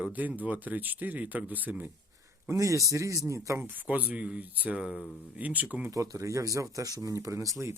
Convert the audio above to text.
1, 2, 3, 4 і так до 7. Вони є різні, там вказуються інші комутатори. Я взяв те, що мені принесли. І